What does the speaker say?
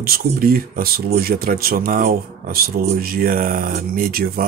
Descobri a astrologia tradicional, a astrologia medieval.